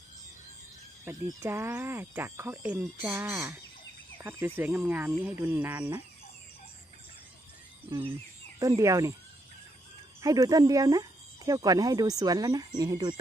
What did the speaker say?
สวัสดีจ้า จากคอกเอ็มจ้า ภาพสวยๆงามๆนี่ให้ดูนานนะ ต้นเดียวนี่ ให้ดูต้นเดียวนะ เที่ยวก่อนให้ดูสวนแล้วนะ นี่ให้ดู